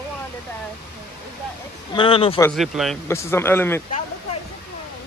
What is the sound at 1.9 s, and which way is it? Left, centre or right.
Speech, centre.